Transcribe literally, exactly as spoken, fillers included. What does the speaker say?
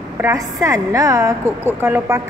Perasan lah kot-kot kalau pakai.